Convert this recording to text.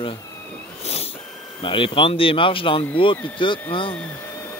Mais aller prendre des marches dans le bois pis tout, man.